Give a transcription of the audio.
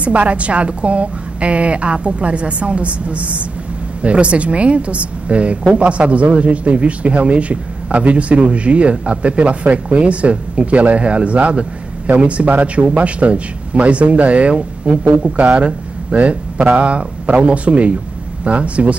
Se barateado com a popularização dos procedimentos? Com o passar dos anos, a gente tem visto que realmente a videocirurgia, até pela frequência em que ela é realizada, realmente se barateou bastante, mas ainda é um pouco cara, né, para o nosso meio. Tá? Se você